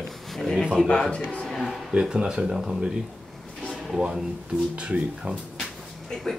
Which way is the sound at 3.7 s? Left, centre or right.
Centre.